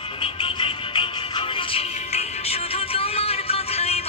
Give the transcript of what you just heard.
ইতিবৃত্তে ফুল ছিঁড়তে শুধু তোমার কথাই।